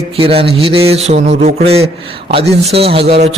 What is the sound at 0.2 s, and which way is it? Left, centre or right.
Speech, right.